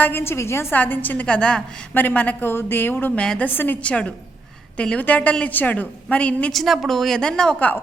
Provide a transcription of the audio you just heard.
సాగించి విజయం సాధించింది కదా. మరి మనకు దేవుడు మేధస్సునిచ్చాడు, తెలివితేటలు ఇచ్చాడు. మరి ఇన్ని ఇచ్చినప్పుడు ఏదన్నా ఒక